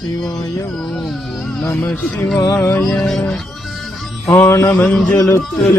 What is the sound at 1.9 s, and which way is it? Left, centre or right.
Speech, left.